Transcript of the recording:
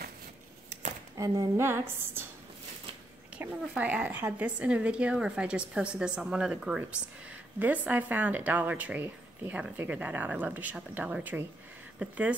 And then next, I can't remember if I had this in a video or if I just posted this on one of the groups. This I found at Dollar Tree. If you haven't figured that out, I love to shop at Dollar Tree. But this